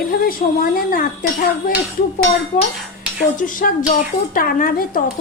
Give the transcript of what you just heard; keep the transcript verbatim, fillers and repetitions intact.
এভাবে সমানে নাড়তে থাকবে একটু পর পর। কচুর শাক যত টানাবে তত।